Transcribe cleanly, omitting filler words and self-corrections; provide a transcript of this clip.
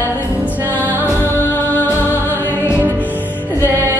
Valentine.